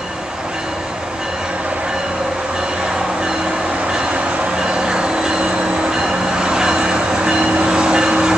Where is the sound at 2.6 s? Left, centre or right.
Centre.